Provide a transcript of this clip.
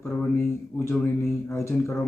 પર્વની ઉજવણીની આયોજન કરવામાં.